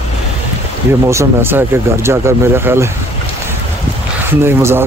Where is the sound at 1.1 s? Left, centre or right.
Centre.